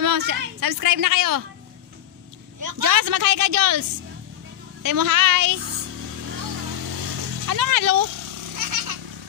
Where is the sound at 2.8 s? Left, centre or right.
Right.